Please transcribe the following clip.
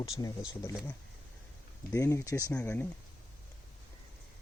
Roots ఉన్నాయి కదా సోదరులారా, దేనికి చేసినా కానీ.